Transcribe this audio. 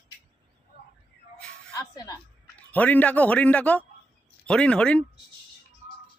আসছে না। হরিণ ডাকো, হরিণ ডাকো, হরিণ হরিণ।